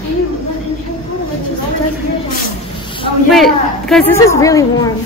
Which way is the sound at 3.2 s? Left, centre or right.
Centre.